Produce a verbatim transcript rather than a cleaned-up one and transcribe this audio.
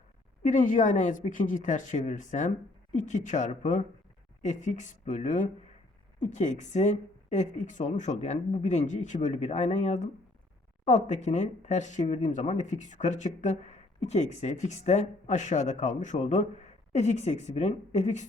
Birinciyi aynen yazıp ikinciyi ters çevirirsem iki çarpı fx bölü iki eksi fx olmuş oldu. Yani bu birinci iki bölü bir aynen yazdım. Alttakini ters çevirdiğim zaman fx yukarı çıktı. iki eksi fx de aşağıda kalmış oldu. Fx eksi birin fx.